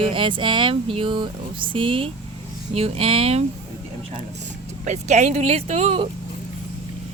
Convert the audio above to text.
USM, UC, UM. UTM Shah Alam. Cepat sikit Ain tulis tu.